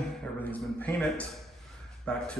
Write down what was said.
Everything's been painted back to